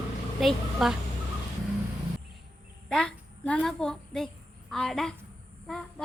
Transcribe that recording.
ഡേയ് വാ. ഡാ, എന്നാ പോ. ദേ ആടാ. ഡാ.